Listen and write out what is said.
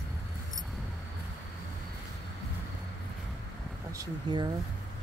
Question here.